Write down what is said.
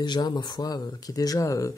Déjà, ma foi, qui est déjà